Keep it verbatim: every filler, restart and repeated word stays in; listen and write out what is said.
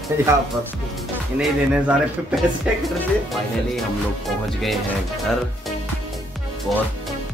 यहाँ पर इन्हें देने सारे पैसे कर से। फाइनली हम लोग पहुंच गए हैं घर। बहुत।